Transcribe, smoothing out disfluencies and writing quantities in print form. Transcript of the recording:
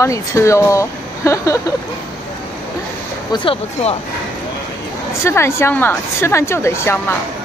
帮你吃哦，不错不错，吃饭香嘛，吃饭就得香嘛。